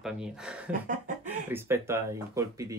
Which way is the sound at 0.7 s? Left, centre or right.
Right.